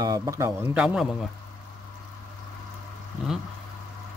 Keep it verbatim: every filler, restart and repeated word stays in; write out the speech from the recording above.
Bắt đầu ẩn trống rồi mọi người. Đó.